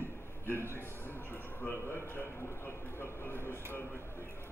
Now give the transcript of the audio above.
Gelecek sizin çocuklar derken bunu tatbikatta da göstermektir.